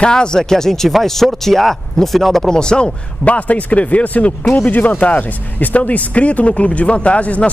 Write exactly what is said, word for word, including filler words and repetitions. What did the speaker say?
Casa que a gente vai sortear no final da promoção, basta inscrever-se no Clube de Vantagens. Estando inscrito no Clube de Vantagens, na